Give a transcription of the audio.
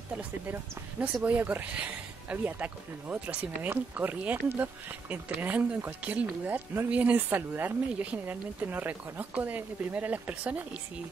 Los senderos no se podía correr, había tacos. Lo otro, si me ven corriendo, entrenando en cualquier lugar, no olviden en saludarme. Yo generalmente no reconozco de primera a las personas y si